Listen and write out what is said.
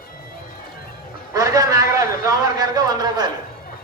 గురజాల నాగరాజు సోమవారం కనుక 100 రూపాయలు.